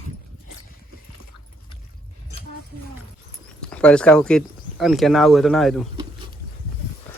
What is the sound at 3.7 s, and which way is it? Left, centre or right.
Speech, centre.